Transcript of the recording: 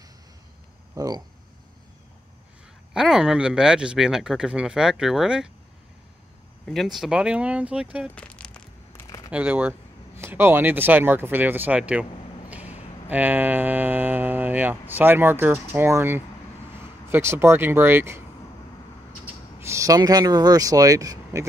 Oh. I don't remember the badges being that crooked from the factory, were they? Against the body lines like that? Maybe they were. Oh, I need the side marker for the other side too. And yeah, side marker, horn, fix the parking brake, some kind of reverse light, make